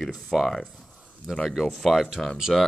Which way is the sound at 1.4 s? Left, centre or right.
Centre.